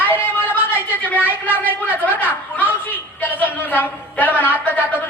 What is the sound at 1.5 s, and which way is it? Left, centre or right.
Speech, right.